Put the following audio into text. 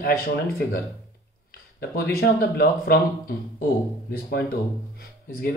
As shown in figure. The position of the block from O, this point O, is given.